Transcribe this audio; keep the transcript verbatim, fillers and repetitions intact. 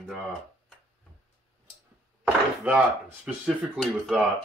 uh, with that, specifically with that,